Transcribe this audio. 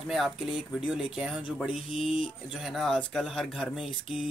मैं आपके लिए एक वीडियो लेके आया हूँ जो बड़ी ही जो है ना आजकल हर घर में इसकी।